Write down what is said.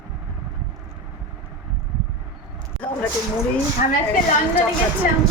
আমরা মুড়ি। আমরা আজকে লন্ডনে গেছিলাম।